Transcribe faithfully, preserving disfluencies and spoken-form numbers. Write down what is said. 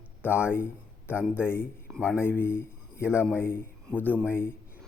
தாய், தந்தை, மனைவி, இளமை, முதுமை.